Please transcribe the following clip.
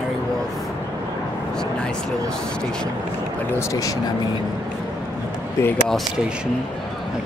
Canary Wharf. It's a nice little station. A little station, I mean big ass station. Like